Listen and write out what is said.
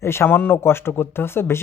এই সামান্য কষ্ট করতে হচ্ছে, বেশি।